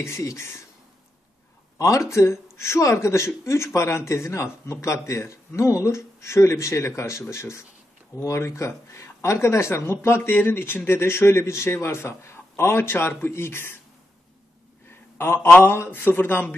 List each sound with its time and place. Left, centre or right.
0.0 s speech: left
1.8 s speech: left
15.1 s speech: left